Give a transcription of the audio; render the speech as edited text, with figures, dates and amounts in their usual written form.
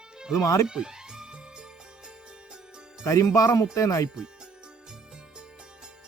അത് മാറിപ്പോയി, കരിമ്പാറ മുത്തേന്നായിപ്പോയി.